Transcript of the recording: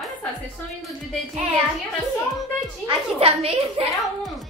Olha só, vocês estão indo de dedinho em dedinho, era só um dedinho. Aqui tá meio, né? Era um.